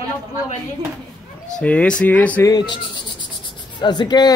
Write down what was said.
No pudo venir. Sí, sí, sí. Así que.